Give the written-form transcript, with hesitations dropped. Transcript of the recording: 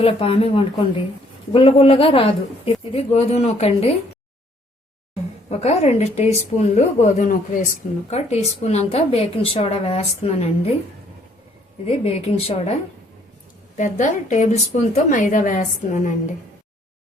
ఇలా పామి వండుకోండి, గుల్లగుల్లగా రాదు. ఇది గోధుమ నూకండి. ఒక 2 టీ స్పూన్లు గోధుమ నూక వేసుకున్నాను. ఒక టీ స్పూన్ అంతా బేకింగ్ సోడా వేస్తున్నానండి. ఇది బేకింగ్ సోడా. పెద్ద టేబుల్ స్పూన్తో మైదా వేస్తున్నానండి.